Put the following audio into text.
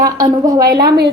अनुभवायला मिळतो.